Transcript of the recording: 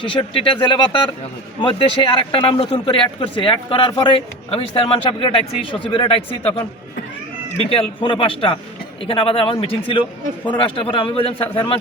66টা জেলে ভাতার মধ্যে সে আরেকটা নাম নতুন করে অ্যাড করছে। অ্যাড করার পরে আমি চেয়ারম্যান সাহেবকে ডাকছি, সচিবের ডাকছি। তখন বিকেল 4:45, এখানে আবার আমার মিটিং ছিল। 4:45 পরে আমি বললাম, চেয়ারম্যান।